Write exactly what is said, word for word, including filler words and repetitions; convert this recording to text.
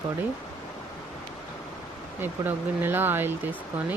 పొడి. ఇప్పుడు ఒక గిన్నెలో ఆయిల్ తీసుకొని.